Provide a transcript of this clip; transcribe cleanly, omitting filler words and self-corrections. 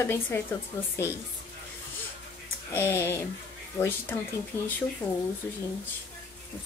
Abençoe a todos vocês. Hoje tá um tempinho chuvoso, gente.